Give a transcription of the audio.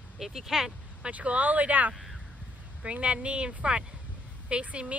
If you can, why don't you go all the way down. Bring that knee in front, facing me.